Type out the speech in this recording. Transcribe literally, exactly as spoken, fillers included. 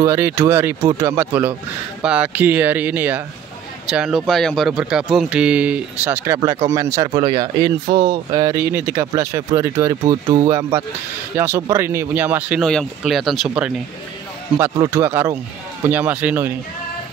Februari dua ribu dua puluh empat bolo. Pagi hari ini ya. Jangan lupa yang baru bergabung di subscribe, like, comment, share bolo ya. Info hari ini tiga belas Februari dua ribu dua puluh empat. Yang super ini punya Mas Rino, yang kelihatan super ini. empat puluh dua karung punya Mas Rino ini.